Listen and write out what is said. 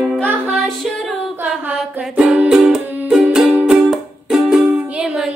कहाँ शुरू कहाँ खत्म। ये।